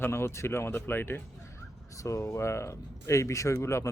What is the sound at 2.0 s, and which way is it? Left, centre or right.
Speech, left.